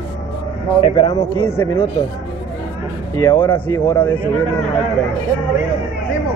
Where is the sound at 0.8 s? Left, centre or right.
Centre.